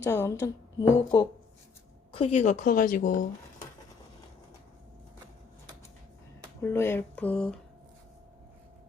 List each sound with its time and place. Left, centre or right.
0.0 s speech: centre
2.1 s speech: left
6.6 s speech: centre